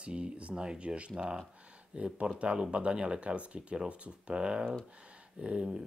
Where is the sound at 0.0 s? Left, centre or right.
Right.